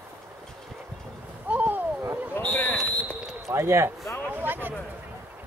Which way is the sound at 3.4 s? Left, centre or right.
Right.